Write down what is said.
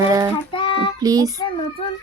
Please.